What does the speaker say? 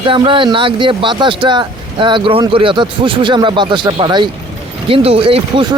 আমরা নাক দিয়ে বাতাসটা গ্রহণ করি, অর্থাৎ ফুসফুসে আমরা বাতাসটা পাঠাই। কিন্তু এই ফুসফুস।